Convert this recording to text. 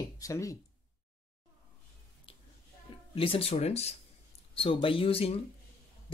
Shall we? Listen students. So by using